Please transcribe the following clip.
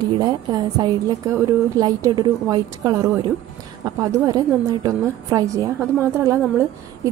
സൈഡിലൊക്കെ ഒരു ലൈറ്റായിട്ടൊരു white colour വരും. അപ്പോൾ അതുവരെ നന്നായിട്ടൊന്ന് ഫ്രൈ ചെയ്യുക. അതുമാത്രമല്ല, നമ്മൾ